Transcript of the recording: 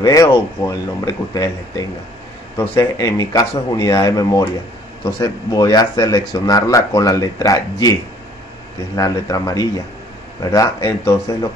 O con el nombre que ustedes les tengan. Entonces, en mi caso es unidad de memoria. Entonces voy a seleccionarla con la letra Y, que es la letra amarilla, ¿verdad? Entonces lo